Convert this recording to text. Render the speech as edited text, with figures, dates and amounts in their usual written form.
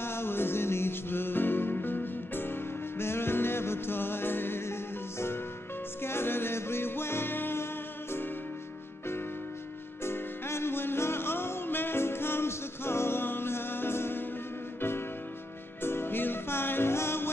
Flowers in each room. There are never toys scattered everywhere. And when her old man comes to call on her, he'll find her.